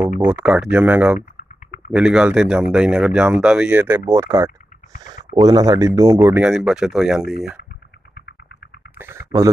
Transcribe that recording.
بہت گھٹ جمے گا۔ پہلی گل تے جمدا ای نہیں، اگر جمدا وی اے تے بہت گھٹ۔ اوہدے نال ساڈی دو گوڈیاں دی بچت ہو جاندی اے۔ مطلب۔